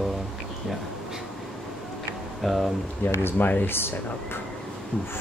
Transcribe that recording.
Yeah, this is my setup. Oof.